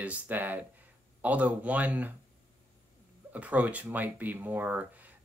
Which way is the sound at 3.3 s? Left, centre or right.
Right.